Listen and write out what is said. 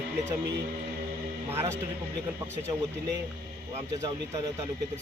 घटनेचा मी महाराष्ट्र रिपब्लिकन पक्षाच्या वतीने व आमच्या जावली तालुक्यातील.